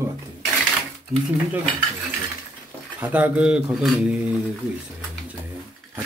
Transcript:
것 같아요. 누수 흔적이 없어요. 이제 바닥을 걷어내고 있어요. 이제.